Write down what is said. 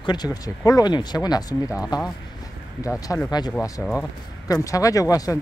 그렇지, 그렇지. 골로는 최고 낫습니다. 이제 차를 가지고 와서, 그럼 차 가지고 와서.